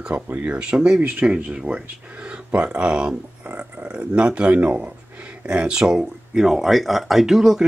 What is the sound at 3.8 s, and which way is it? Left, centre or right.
Speech, centre.